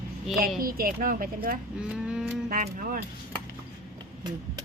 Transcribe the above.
แจกพี่แจกน้องไปซั่นตั่ว บ้านเฮาอะ